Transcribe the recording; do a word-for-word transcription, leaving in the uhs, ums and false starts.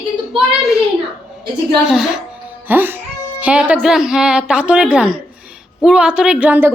কিন্তু পরে আমি দেখি না। এই যে গ্রাম। হ্যাঁ হ্যাঁ, একটা গ্রান, হ্যাঁ, একটা আতরের গ্রান, পুরো আতরের গ্রান।